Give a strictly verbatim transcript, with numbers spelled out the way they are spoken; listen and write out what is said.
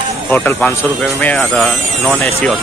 Hotel पाँच सौ रुपये में, non AC hotel.